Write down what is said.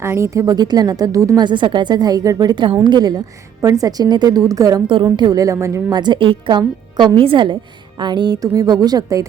आणि इथे बघितलं ना तर दूध माझं सकाळचं घाई गडबडीत राहून गेलेलं, पण सचिनने ते दूध गरम करून ठेवलेलं, म्हणजे माझं एक काम कमी झालं आहे. आणि तुम्ही बघू शकता इथे.